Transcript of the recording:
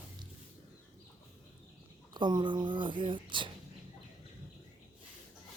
কামরাঙ্গা গাছে যাচ্ছে।